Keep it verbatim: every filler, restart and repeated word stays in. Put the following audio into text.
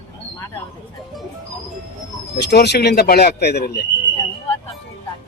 ಮಾಡವ್ರೆ ಸರ್. ಎಷ್ಟು ವರ್ಷಗಳಿಂದ ಬಳೆ ಆಗ್ತಾ ಇದ್ದಾರೆ ಇಲ್ಲಿ? ಮೂವತ್ತು ವರ್ಷದಿಂದ.